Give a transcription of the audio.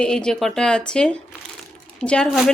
এই যে কটা আছে, যার হবে।